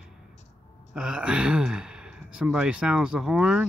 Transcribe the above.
Somebody sounds the horn.